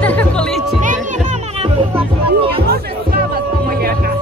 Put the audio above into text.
Kako ličite? Meni je mama napravila. Može s vama samo jedna.